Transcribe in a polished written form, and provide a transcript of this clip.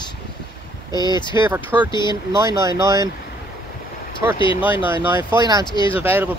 It's here for 13,999. 13,999. Finance is available.